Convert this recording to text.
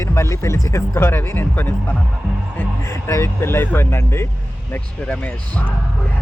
మళ్ళీ పెళ్లి చేసుకో రవి, నేను కొనిస్తానన్నా. రవికి పెళ్ళి అయిపోయిందండి. నెక్స్ట్ రమేష్.